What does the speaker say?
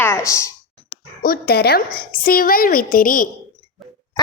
Dash. ഉത്തരം സിവൽ വിത്തിരി.